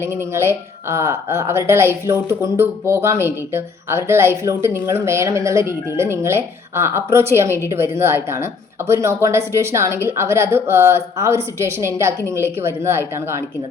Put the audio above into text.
അല്ലെങ്കിൽ നിങ്ങളെ അവരുടെ ലൈഫിലോട്ട് കൊണ്ടുപോകാൻ വേണ്ടിയിട്ട്, അവരുടെ ലൈഫിലോട്ട് നിങ്ങളും വേണമെന്നുള്ള രീതിയിൽ നിങ്ങളെ അപ്രോച്ച് ചെയ്യാൻ വേണ്ടിയിട്ട് വരുന്നതായിട്ടാണ്. അപ്പോൾ ഒരു no contact situation ആണെങ്കിൽ അവരത് ആ ഒരു സിറ്റുവേഷൻ എൻഡാക്കി നിങ്ങളിലേക്ക് വരുന്നതായിട്ടാണ് കാണിക്കുന്നത്.